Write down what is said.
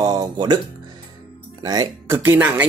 của Đức. Đấy, cực kỳ nặng anh.